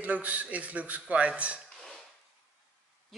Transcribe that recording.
It looks quite.